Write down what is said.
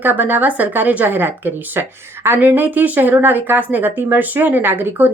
બનાવવા સરકારે જાહેરાત કરી છે. આ નિર્ણયથી શહેરોના વિકાસને ગતિ મળશે અને નાગરિકોને